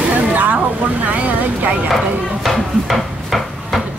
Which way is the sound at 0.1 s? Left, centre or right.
Right.